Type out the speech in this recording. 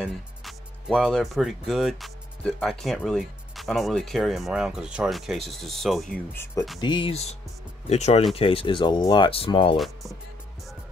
And while they're pretty good, I don't really carry them around because the charging case is just so huge. But these, their charging case is a lot smaller.